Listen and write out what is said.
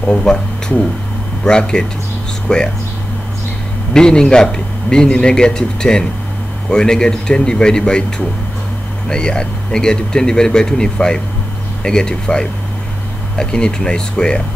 Over 2 bracket square. B ni ngapi? B ni negative 10. Kwa hiyo negative 10 divided by 2 tunaiadd. Negative 10 divided by 2 ni 5, negative 5, lakini tunai square.